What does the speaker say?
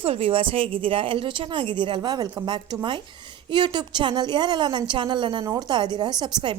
Full viewers, ಹೇಗಿದ್ದೀರಾ? ಎಲ್ಲರೂ ಚೆನ್ನಾಗಿದ್ದೀರಲ್ವಾ? Welcome back to my YouTube channel. ಯಾರೆಲ್ಲ ನನ್ನ ಚಾನಲನ್ನು ನೋಡ್ತಾ ಇದ್ದೀರಾ, ಸಬ್ಸ್ಕ್ರೈಬ್.